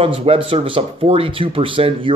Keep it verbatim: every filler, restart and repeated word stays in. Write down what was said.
Web service up forty-two percent year.